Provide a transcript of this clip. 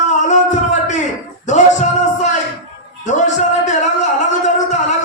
ఆలోచన బట్టి దోషాలు వస్తాయి. దోషాలు అంటే ఎలాగో అలాగ జరుగుతాయి, అలాగ.